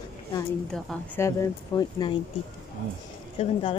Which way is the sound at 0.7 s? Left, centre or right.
Centre.